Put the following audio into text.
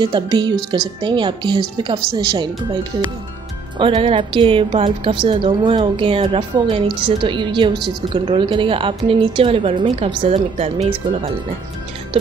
तब भी यूज़ कर सकते हैं। ये आपके हेयर्स में काफ़ी ज़्यादा शाइन प्रोवाइड करेगा। और अगर आपके बाल काफ़ी ज़्यादा दोमुँहे हो गए हैं और रफ़ हो गए नीचे से, तो ये उस चीज़ को कंट्रोल करेगा। आपने नीचे वाले बालों में काफ़ी ज़्यादा मिकदार में इसको लगा लेना है। तो।